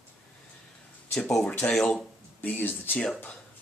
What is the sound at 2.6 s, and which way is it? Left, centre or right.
Speech, left.